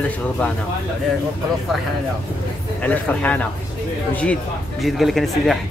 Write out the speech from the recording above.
علاش غضبانه؟ والقلوب فرحانة. علاش فرحانة؟ مجيد قال لك أنا سيدي.